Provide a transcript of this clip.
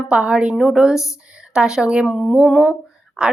পাহাড়ি নুডলস, তার সঙ্গে মোমো। আর।